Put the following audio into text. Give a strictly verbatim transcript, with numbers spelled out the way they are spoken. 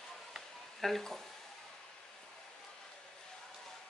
إلى اللقاء.